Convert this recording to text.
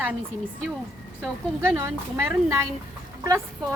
Amin si Miss U. So, kung ganon, kung mayroon 9 plus 4,